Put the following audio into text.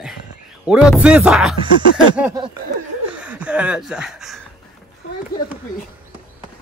俺は強えぞ。やられました。そういう系は得意。